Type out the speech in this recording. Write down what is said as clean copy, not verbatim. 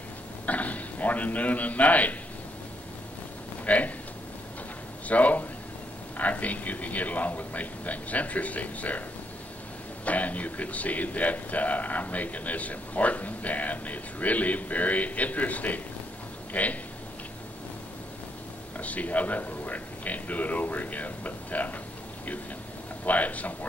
Morning, noon, and night. Okay? So, I think you can get along with making things interesting, sir. And you could see that I'm making this important, and it's really very interesting. Okay? Let's see how that would work. You can't do it over again, but you can apply it somewhere.